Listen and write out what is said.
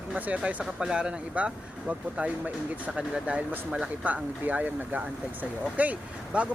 Masaya tayo sa kapalaran ng iba, huwag po tayong mainggit sa kanila dahil mas malaki pa ang biyayang nag-aantay sa iyo. Okay, bago